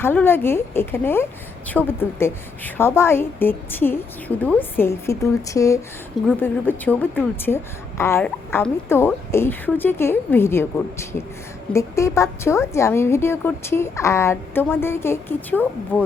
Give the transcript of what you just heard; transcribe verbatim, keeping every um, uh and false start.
ভালো লাগে এখানে ছবি তুলতে। সবাই দেখছি শুধু সেলফি তুলছে, গ্রুপে গ্রুপে ছবি তুলছে, আর আমি তো এই সুযোগে ভিডিও করছি। দেখতেই পাচ্ছ যে আমি ভিডিও করছি আর তোমাদেরকে কিছু।